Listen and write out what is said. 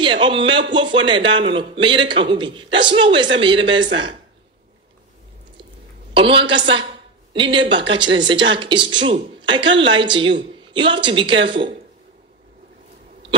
Yɛ ɔmmakuofoɔ na ɛda ano no, me yere ka ho bi. There's no way sɛ me yere bɛyɛ saa. Ɔno ankasa ne neighbor ka kyerɛ no sɛ, "Jack, it's true. I can't lie to you. You have to be careful."